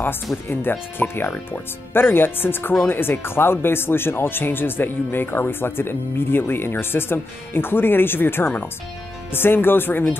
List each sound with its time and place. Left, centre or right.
0.5 s speech: left